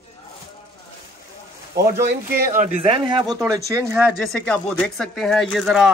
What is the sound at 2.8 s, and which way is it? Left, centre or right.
A man's voice, centre.